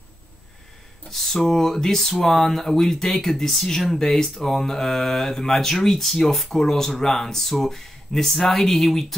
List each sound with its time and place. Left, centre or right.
1.1 s speech: centre